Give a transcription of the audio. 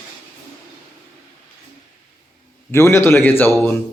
घेऊन येतो लगेच जाऊन.